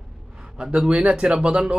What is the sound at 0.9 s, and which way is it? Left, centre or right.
Speech, right.